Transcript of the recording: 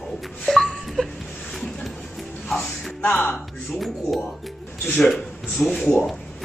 好，那如果。